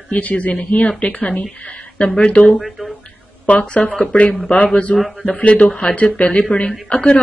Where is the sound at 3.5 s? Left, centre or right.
Left.